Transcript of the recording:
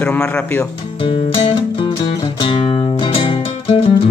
Pero más rápido.